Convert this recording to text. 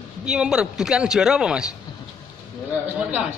Ini memperebutkan juara apa, Mas? Wis Mas.